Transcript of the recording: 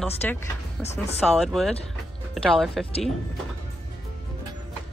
Candlestick. This one's solid wood, $1.50.